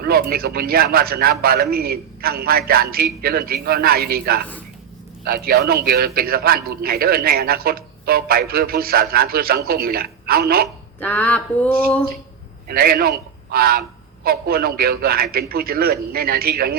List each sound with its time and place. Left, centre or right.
0.0 s a man's voice: right
11.0 s speech: centre
12.6 s a man's voice: right